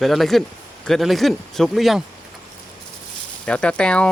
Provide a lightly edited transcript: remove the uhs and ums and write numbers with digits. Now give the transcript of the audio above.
กิดอะไรขึ้น เกิดอะไรขึ้น สุกหรือยัง แตวแตวแตว